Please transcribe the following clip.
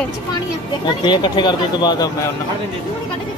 और पे इकट्ठे कर दे तो बाद अब मैं।